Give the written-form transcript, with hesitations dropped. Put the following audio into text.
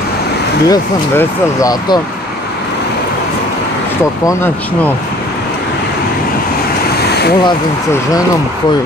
Bio sam vesel zato što konačno ulazim sa ženom koju